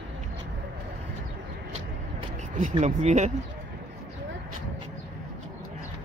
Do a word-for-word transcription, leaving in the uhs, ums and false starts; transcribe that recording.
कितनी लंबी है।